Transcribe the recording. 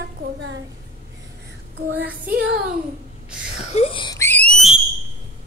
Colación.